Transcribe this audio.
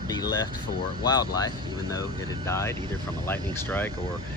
Be left for wildlife, even though it had died either from a lightning strike or